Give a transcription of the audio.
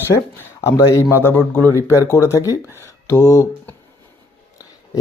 আমরা এই মাদারবোর্ডগুলো রিপেয়ার করে থাকি। তো।